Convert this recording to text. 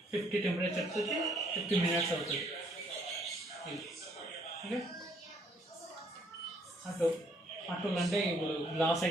50 temperature తోటి 50 minutes అవుతుంది ఇది. ఓకే, ఆటోలు అంటే ఇప్పుడు గ్లాస్.